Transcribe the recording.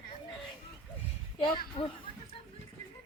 Yok bu.